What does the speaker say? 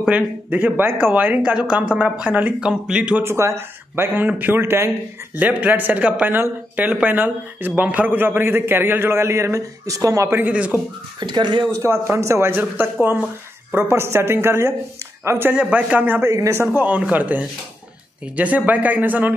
Friends देखिए bike का wiring का जो काम था मेरा फाइनली कंप्लीट हो चुका है। बाइक में हमने fuel tank, left right side का panel, tail panel, इस बम्पर को जो ओपन किए थे, कैरियर जो लगा लिया में, इसको हम ओपन किए थे, इसको फिट कर लिया। उसके बाद फ्रंट से वाइजर तक को हम प्रॉपर सेटिंग कर लिया। अब चलिए बाइक का हम यहाँ पे इग्निशन को ऑन करते हैं। जैसे बाइक का इग्निशन ऑन।